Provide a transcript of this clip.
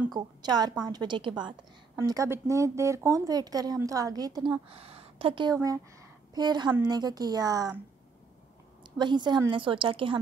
को 4-5 बजे के बाद। हमने कहा अब इतने देर कौन वेट करे, हम तो आगे इतना थके हुए हैं। फिर हमने क्या किया, वहीं से हमने सोचा कि हम।